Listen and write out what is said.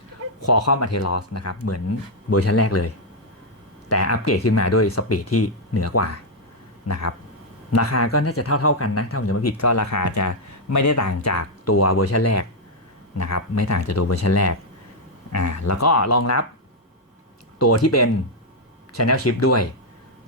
Qualcomm Atheros นะครับ เหมือนเวอร์ชันแรกเลย แต่อัปเกรดขึ้นมาด้วย speed ที่เหนือกว่า นะครับ ราคาก็น่าจะเท่าๆกันนะ ถ้าผมจำไม่ผิดก็ราคาจะไม่ได้ต่างจากตัวเวอร์ชันแรก นะครับ ไม่ต่างจากตัวเวอร์ชันแรก แล้วก็รองรับ ตัวที่เป็น Channel Chip ด้วย